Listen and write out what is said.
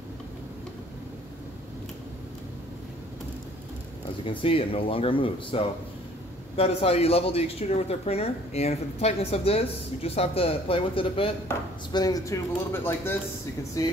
As you can see, it no longer moves. So that is how you level the extruder with their printer. And for the tightness of this, you just have to play with it a bit, spinning the tube a little bit like this. You can see.